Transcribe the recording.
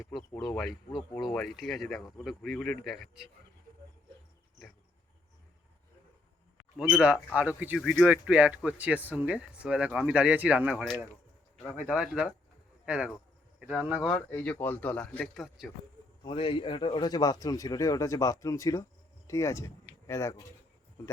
পুরো পোড়ো বাড়ি, পুরো পোড়ো বাড়ি, ঠিক আছে। দেখো তোমাদের ঘুরিয়ে ঘুরিয়ে একটু দেখাচ্ছি। দেখো বন্ধুরা, আরও কিছু ভিডিও একটু অ্যাড করছি এর সঙ্গে। সো দেখো আমি দাঁড়িয়ে আছি রান্নাঘরে। দেখো দাঁড়া ভাই, দাঁড়া একটু দাঁড়া। হ্যাঁ দেখো এটা রান্নাঘর, এই যে কলতলা দেখতে পাচ্ছ তোমাদের। এই ওটা হচ্ছে বাথরুম ছিল, ঠিক আছে, ওটা হচ্ছে বাথরুম ছিল, ঠিক আছে। হ্যাঁ দেখো।